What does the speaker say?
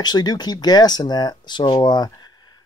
Actually do keep gas in that, so.